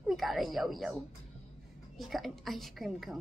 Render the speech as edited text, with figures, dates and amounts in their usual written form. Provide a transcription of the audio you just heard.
We got a yo-yo. We got an ice cream cone.